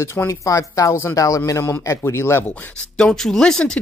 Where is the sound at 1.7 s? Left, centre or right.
Left.